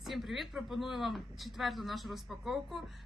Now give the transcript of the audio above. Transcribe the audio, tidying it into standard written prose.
Всім привіт! Пропоную вам четверту нашу розпаковку.